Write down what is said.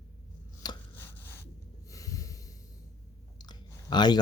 I가.